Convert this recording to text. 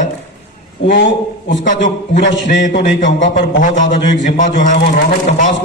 वो उसका जो पूरा श्रेय तो नहीं कहूंगा, पर बहुत ज्यादा जो एक जिम्मा जो है वो रौनक डबास।